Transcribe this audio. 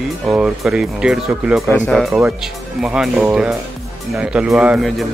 और करीब 150 किलो का उनका कवच महान और तलवार। में जब।